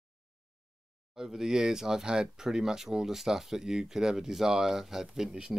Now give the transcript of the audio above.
Over the years, I've had pretty much all the stuff that you could ever desire. I've had vintage